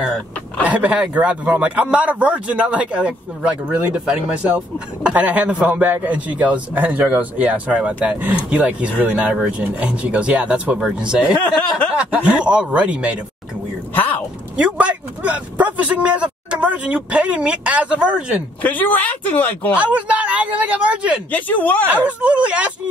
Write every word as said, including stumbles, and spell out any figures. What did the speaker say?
her. I grabbed the phone. I'm like, I'm not a virgin. I'm like, like, like really defending myself. And I hand the phone back, and she goes, and Joe goes, yeah, sorry about that. He like, he's really not a virgin. And she goes, yeah, that's what virgins say. You already made it fucking weird. How? You by uh, prefacing me as a fucking virgin, you painted me as a virgin. Because you were acting like one. I was not acting like a virgin. Yes, you were. I was literally asking